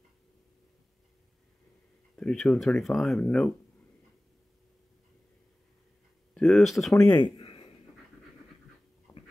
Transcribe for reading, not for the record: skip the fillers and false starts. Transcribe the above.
32 and 35, nope. Just the 28.